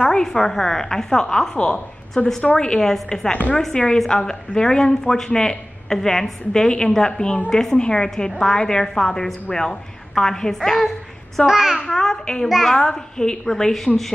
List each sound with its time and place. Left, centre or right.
0.0 s a woman's voice: centre
2.8 s a woman's voice: centre
10.7 s a woman's voice: centre
11.9 s a woman's voice: centre